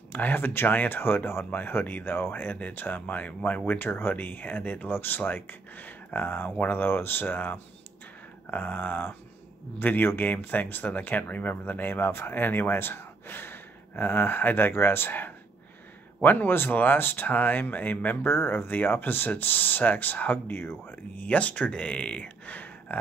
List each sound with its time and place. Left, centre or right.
0.1 s speech: left
8.5 s a sound: left
9.8 s speech: left
21.2 s speech: left